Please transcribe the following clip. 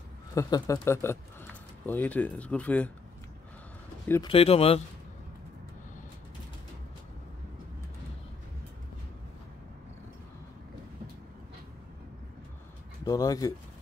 Go eat it, it's good for you. Eat a potato, man. Don't like it.